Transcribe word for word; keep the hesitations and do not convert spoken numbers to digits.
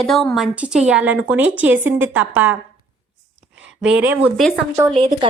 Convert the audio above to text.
ఏదో మంచి చెయ్యాలనుకుని చేసింది తప్ప వేరే ఉద్దేశంతో లేదు కదా.